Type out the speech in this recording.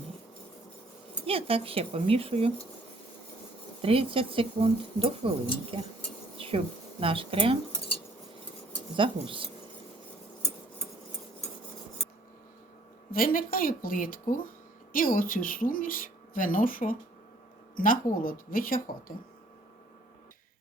Я так ще помішую 30 секунд до хвилинки, щоб наш крем загус. Вимикаю плитку і оцю суміш виношу на холод вичахати.